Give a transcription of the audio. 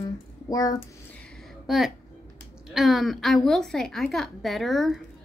were. But I will say I got better.